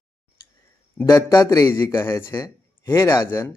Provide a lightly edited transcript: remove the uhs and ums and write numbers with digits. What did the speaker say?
દત્તાત્રેયજી કહે છે, હે રાજન!